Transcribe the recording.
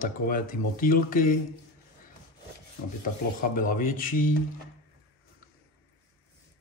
Takové ty motýlky, aby ta plocha byla větší.